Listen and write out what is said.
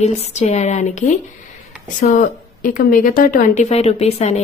చేయడానికి. సో ఇక మిగతా 25 రూపీస్ అనేవి.